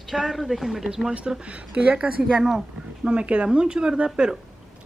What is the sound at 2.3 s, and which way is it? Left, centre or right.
Speech, centre.